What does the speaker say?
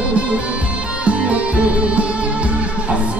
이렇게.